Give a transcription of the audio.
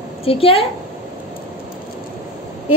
ठीक है।